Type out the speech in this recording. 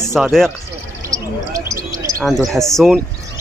الصديق عنده الحسون.